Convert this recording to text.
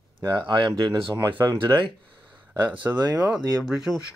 I am doing this on my phone today. So there you are, the original.